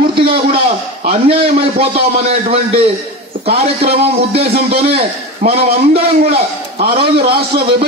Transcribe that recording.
పూర్తిగా కూడా అన్యాయం అయిపోతామనేటువంటి కార్యక్రమం ఉద్దేశంతోనే మనం అందరం కూడా ఆ రోజు రాష్ట్ర విభజన.